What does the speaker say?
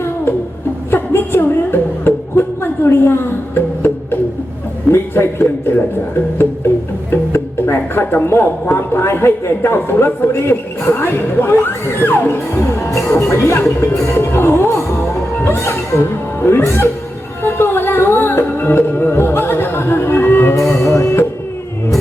สักนิดเชียวหรือคุณพลสุริยา มิใช่เพียงเจรจา แต่ข้าจะมอบความตายให้แก่เจ้าสุรสวดีตาย ไปเรียก โอ้โห น่ากลัวแล้วอ่ะ